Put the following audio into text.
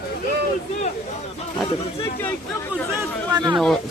Hadi. Yine o.